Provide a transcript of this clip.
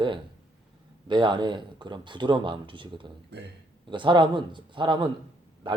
내 안에 그런 부드러운 마음을 주시거든. 네. 그러니까 사람은.